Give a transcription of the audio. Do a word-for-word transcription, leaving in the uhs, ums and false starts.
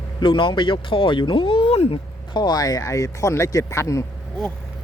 ลูกน้องไปยกท่ออยู่นู้น ท่อไอ้ไอ้ท่อนละเจ็ดพัน โอ้